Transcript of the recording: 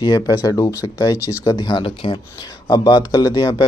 है, पैसा डूब सकता है, इस चीज़ का ध्यान रखें। अब बात कर लेते हैं यहाँ पे।